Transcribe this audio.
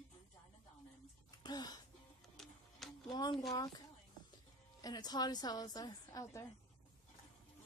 Long walk, and it's hot as hell out there.